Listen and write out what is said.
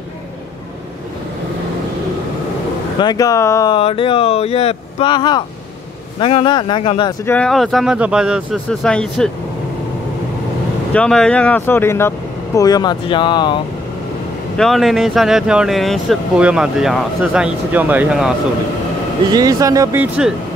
那个6月8号，南港站，19点23分左84431次，九美香港树林的不有马自强号，1003 1004不有马自强号，431次九美香港树林，以及136B 次。